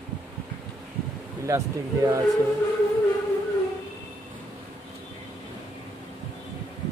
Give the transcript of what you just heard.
Elastic দেওয়া আছে।